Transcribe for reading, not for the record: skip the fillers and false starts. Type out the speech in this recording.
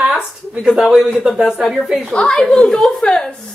Last, because that way we get the best out of your facial I will go first.